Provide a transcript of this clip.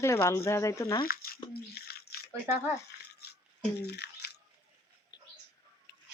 ভালো দেখা যাইতো না। ওই সাফা। হুম।